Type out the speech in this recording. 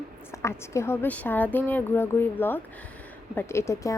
আজকে হবে সারাদিনের ঘোরাঘুরি ব্লগ, বাট এটাকে।